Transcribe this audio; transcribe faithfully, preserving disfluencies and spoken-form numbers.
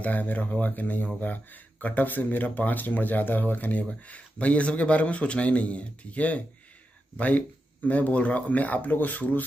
है मेरा होगा कि नहीं होगा, कटऑफ से मेरा पाँच नंबर ज़्यादा होगा कि नहीं होगा। भाई ये सब के बारे में सोचना ही नहीं है, ठीक है भाई। मैं बोल रहा हूँ, मैं आप लोगों को शुरू।